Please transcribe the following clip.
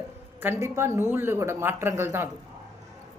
கண்டிப்பாக நூலோட மாற்றங்கள் தான் அது.